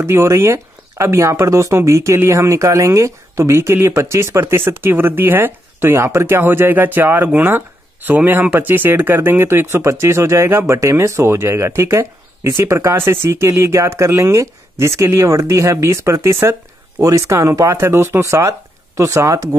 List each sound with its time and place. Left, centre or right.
0.0 s speech: right
18.2 s speech: right